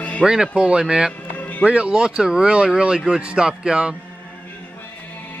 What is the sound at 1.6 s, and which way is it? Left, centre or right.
Speech, right.